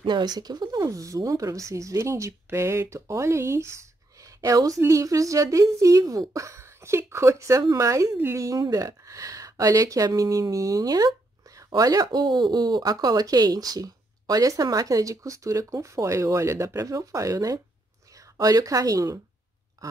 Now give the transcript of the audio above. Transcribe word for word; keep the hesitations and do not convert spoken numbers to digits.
Não, esse aqui eu vou dar um zoom pra vocês verem de perto. Olha isso. É os livros de adesivo. Que coisa mais linda. Olha aqui a menininha. Olha o, o, a cola quente. Olha essa máquina de costura com foil. Olha, dá pra ver o foil, né? Olha o carrinho.